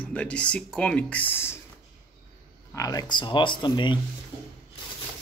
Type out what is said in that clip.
Da DC Comics. Alex Ross também.